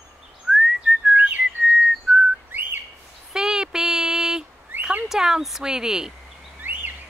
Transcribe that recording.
Phoebe, come down, sweetie.